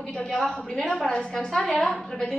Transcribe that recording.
Un poquito aquí abajo primero para descansar y ahora repetimos.